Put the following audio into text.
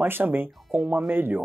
Mas também com uma melhor.